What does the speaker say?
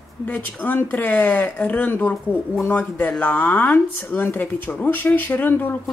Deci între rândul cu un ochi de lanț, între piciorușe și rândul cu